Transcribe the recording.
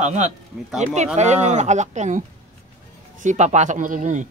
Angat. May tama ka na. Ayun, nakalak yan. Oh. Si papasok mo to dun eh.